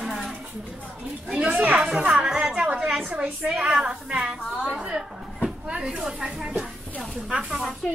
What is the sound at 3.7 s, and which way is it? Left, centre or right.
Speech, right.